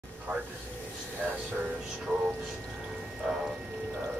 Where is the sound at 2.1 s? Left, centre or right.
Centre.